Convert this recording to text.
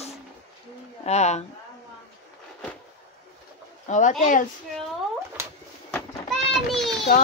Ah. Oh, what else? Bunny.